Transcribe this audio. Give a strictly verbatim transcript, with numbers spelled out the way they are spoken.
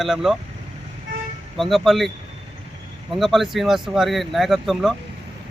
మండలంలో వంగపల్లి వంగపల్లి శ్రీనివాస్ గారి నాయకత్వంలో.